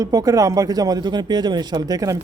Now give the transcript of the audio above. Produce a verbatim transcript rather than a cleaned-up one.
প্রকারের আম্বার খেজুর আমাদের দোকানে পেয়ে যাবেন ইনশাআল্লাহ। দেখেন আমি।